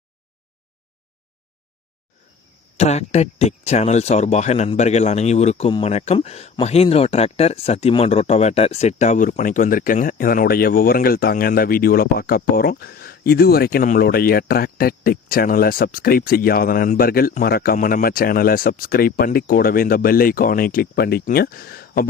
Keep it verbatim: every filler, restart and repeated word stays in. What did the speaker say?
Tractor tech channel சார்பாக நண்பர்கள் அனைவருக்கும் வணக்கம். மஹேந்திரா டிராக்டர் சக்திமான் ரோட்டோவேட்டர் செட்டாக விற்பனைக்கு வந்திருக்குங்க. இதனுடைய விவரங்கள் தாங்க இந்த வீடியோவில் பார்க்க போகிறோம். இது வரைக்கும் நம்மளுடைய டிராக்டர் டெக் சேனலை சப்ஸ்கிரைப் செய்யாத நண்பர்கள் மறக்காமல் நம்ம சேனலை சப்ஸ்கிரைப் பண்ணி கூடவே இந்த பெல் ஐக்கானை கிளிக் பண்ணிக்கங்க.